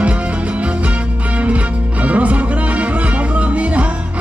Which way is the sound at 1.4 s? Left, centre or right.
Right.